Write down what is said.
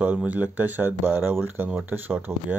मुझे लगता है शायद 12 volt converter short हो गया।